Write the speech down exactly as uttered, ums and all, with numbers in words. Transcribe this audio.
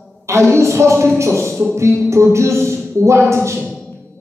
I use all scriptures to pre- produce one teaching.